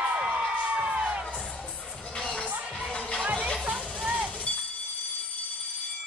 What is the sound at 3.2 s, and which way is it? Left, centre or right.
Music, right.